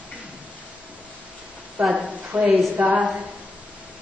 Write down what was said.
But praise God.